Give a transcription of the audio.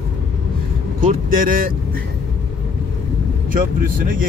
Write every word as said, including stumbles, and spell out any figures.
Kurtdere Köprüsü'nü